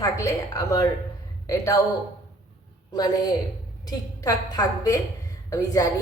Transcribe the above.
থাকলে আমার এটাও মানে ঠিকঠাক থাকবে, আমি জানি।